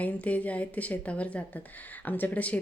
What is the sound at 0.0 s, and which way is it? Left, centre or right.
A woman's voice, left.